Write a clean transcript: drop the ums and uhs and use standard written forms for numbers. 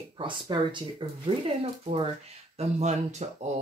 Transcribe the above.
Prosperity reading for the month of